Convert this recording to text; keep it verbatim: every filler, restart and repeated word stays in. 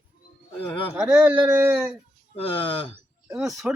আরে রে। ছোট।